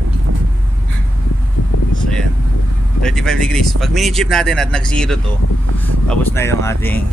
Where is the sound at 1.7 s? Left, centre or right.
Left.